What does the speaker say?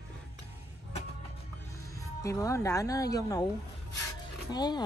Thì bữa mình đợi nó vô nụ. Thấy.